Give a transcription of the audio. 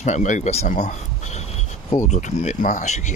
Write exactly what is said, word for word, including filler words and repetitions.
Meg megveszem a Fordot másik.